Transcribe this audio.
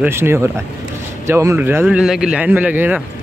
Rush नहीं हो रहा है। जब हम लोग रियाजुल लेने की लाइन में लगे ना।